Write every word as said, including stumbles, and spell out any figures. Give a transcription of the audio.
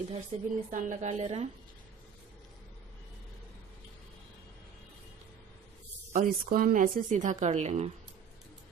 इधर से भी निशान लगा ले रहे हैं और इसको हम ऐसे सीधा कर लेंगे।